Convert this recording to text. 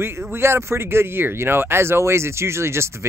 We got a pretty good year, you know. As always, it's usually just the